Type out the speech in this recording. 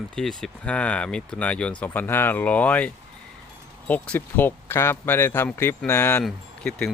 ที่ 15 มิถุนายน 2566 ครับ ไม่ได้ทำคลิปนาน คิดถึง